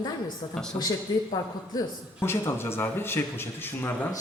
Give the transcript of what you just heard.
Göndermiyorsun zaten. Nasıl? Poşetleyip barkodluyorsun. Poşet alacağız abi. Şey poşeti şunlardan.